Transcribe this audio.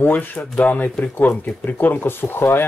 Больше данной прикормки. Прикормка сухая.